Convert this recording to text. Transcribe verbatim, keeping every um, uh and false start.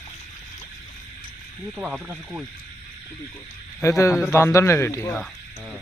তোমার হাতের কাছে কই? এই তো বান্দরনের এটি, হ্যাঁ।